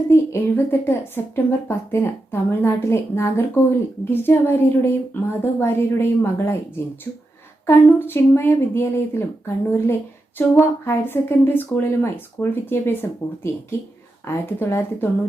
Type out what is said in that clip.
78 September 10-ന് തമിഴ്നാട്ടിലെ നാഗർകോവിലിൽ ഗിരിജ വാര്യരുടെയും മാധവ് വാര്യരുടെയും മകളായി ജനിച്ചു. കണ്ണൂർ ചിന്മയ വിദ്യാലയത്തിലും കണ്ണൂരിലെ ചൊവ്വ ഹയർ സെക്കൻഡറി സ്കൂളിലുമായി സ്കൂൾ വിദ്യാഭ്യാസം പൂർത്തിയാക്കി. 1990.